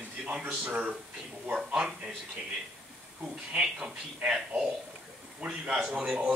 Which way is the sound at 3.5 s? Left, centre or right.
Centre.